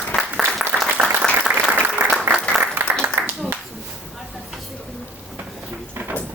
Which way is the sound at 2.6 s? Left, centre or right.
Right.